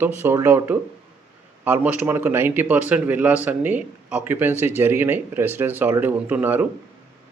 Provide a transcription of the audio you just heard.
Sold out. Almost మనకు 90% villas అన్నీ occupancy జరిగినాయి. రెసిడెంట్స్ ఆల్రెడీ ఉంటున్నారు.